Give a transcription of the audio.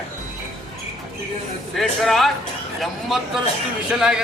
80%ರಷ್ಟು ವಿಷಲಾಗಿ.